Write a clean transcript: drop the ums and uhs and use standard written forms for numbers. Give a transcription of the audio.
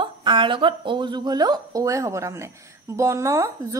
আৰ লগত ঔ যোগ হলেও ঔৱে হ'ব। তাৰমানে বন যোগ।